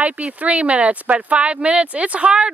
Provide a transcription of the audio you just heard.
Might be 3 minutes, but 5 minutes, it's hard.